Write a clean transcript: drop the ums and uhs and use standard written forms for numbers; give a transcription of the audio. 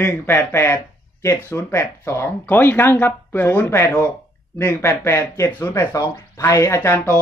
188 7082 ขออีกครั้งครับ 086 188 7082ไผ่อาจารย์โต